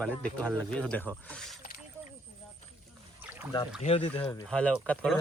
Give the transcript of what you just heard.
মানে দেখতে ভালো লাগবে। তো দেখো। ঢেউ দিতে হবে। হ্যালো, কাট করো।